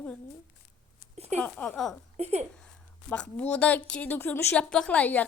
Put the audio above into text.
Al al al. Bak buradaki dökülmüş yapraklar ya.